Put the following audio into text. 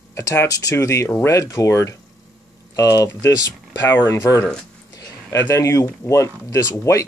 attached to the red cord of this power inverter. And then you want this white